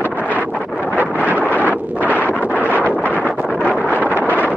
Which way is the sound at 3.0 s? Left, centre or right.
Left.